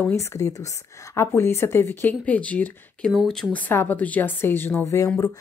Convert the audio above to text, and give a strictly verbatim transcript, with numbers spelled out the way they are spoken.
Inscritos. A polícia teve que impedir que no último sábado, dia seis de novembro,